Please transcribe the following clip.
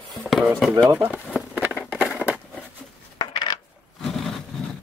First developer.